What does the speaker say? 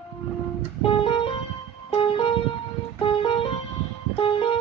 (no speech)